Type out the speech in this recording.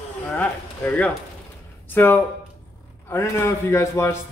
All right, there we go. So I don't know if you guys watched